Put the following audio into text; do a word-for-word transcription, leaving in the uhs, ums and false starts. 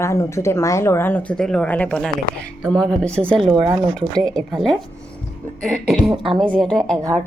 নুঠোতে, মায়ে ল'ৰা নুঠোতে ল'ৰালে বনালে। তো মই ভাবিছোঁ যে ল'ৰা নুঠোতে এইফালে আমি যিহেতু এঘাৰটা।